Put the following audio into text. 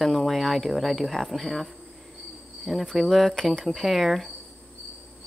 Than the way I do it. I do half and half. And if we look and compare,